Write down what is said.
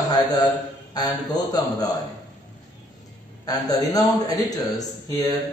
Haider and Gautam Roy. And the renowned editors here